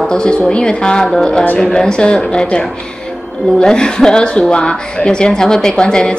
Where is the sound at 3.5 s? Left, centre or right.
Centre.